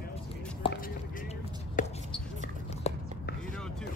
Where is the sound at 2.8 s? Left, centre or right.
Centre.